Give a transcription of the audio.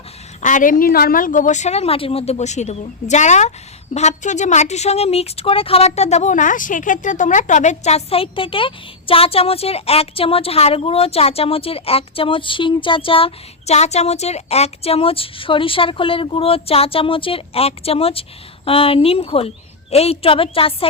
আর এমনি নর্মাল গোবর সার আর মাটির মধ্যে বসিয়ে দেবো। যারা ভাবছো যে মাটির সঙ্গে মিক্সড করে খাবারটা দেবো না, সেক্ষেত্রে তোমরা টবের চার সাইড থেকে চা চামচের 1 চামচ হাড় গুঁড়ো, চা চামচের 1 চামচ শিং চাচা, চা চামচের 1 চামচ সরিষার খোলের গুঁড়ো, চা চামচের 1 চামচ নিমখোল, এই টবের চার সাইড।